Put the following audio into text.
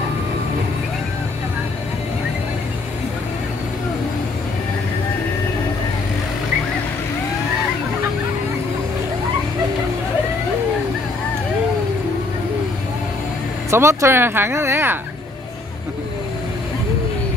Txhob muab turn heev ne.